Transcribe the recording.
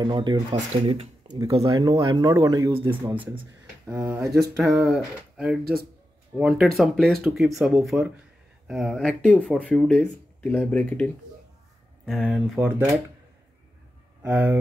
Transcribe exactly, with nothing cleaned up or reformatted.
Not even fastened it because I know I'm not gonna use this nonsense. Uh, I just uh, I just wanted some place to keep subwoofer uh, active for few days till I break it in, and for that I